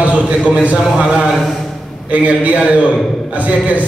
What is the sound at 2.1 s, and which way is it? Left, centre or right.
A man's voice, right.